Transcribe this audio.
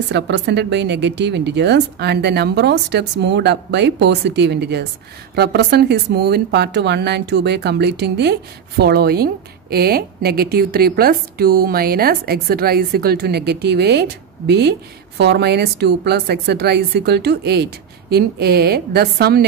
Represented by negative integers and the number of steps moved up by positive integers. Represent his move in part 1 and 2 by completing the following. A, negative 3 plus 2 minus etc. is equal to negative 8. B, 4 minus 2 plus etc. is equal to 8. In A, the sum